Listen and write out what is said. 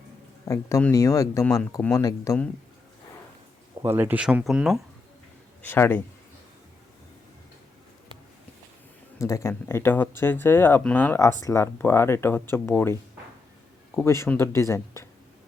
একদম নিউ, একদম আনকমন, একদম কোয়ালিটি সম্পূর্ণ শাড়ি। দেখেন, এটা হচ্ছে যে আপনার আসলার আর এটা হচ্ছে বড়ি, খুবই সুন্দর ডিজাইন।